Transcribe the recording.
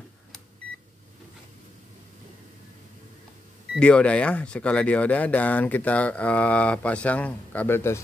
dioda ya, skala dioda, dan kita pasang kabel tes.